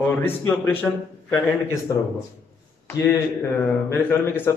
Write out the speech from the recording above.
और rescue operation का and किस तरह हुआ, ये मेरे ख्याल में कि सब।